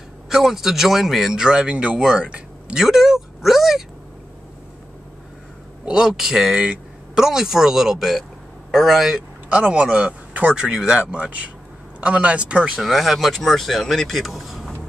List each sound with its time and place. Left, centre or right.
0.3 s speech: centre
2.8 s speech: centre
5.9 s speech: centre
6.5 s speech: right
7.2 s speech: centre
9.5 s speech: right
12.7 s speech: centre